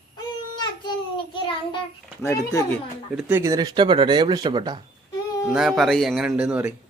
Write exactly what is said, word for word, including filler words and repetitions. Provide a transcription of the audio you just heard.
അച്ഛൻ എനിക്ക് രണ്ട്. എന്നാ എടുത്ത് വെക്ക്, എടുത്ത് വെക്ക്. എന്നിട്ട് ഇഷ്ടപ്പെട്ടോ? ടേബിൾ ഇഷ്ടപ്പെട്ടാ? എന്നാ പറയ്, എങ്ങനെ ഉണ്ടെന്ന് പറയ്.